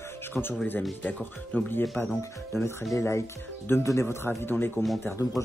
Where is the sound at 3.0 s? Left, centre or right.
Left.